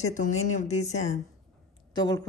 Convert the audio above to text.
It on any of these double.